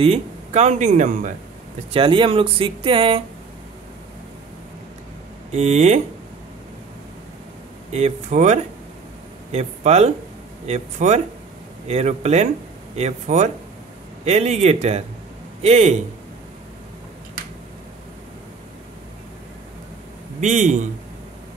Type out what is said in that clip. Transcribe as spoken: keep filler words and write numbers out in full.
Counting number. तो चलिए हम लोग सीखते हैं। A, A for apple, A for aeroplane, A for alligator. A, B.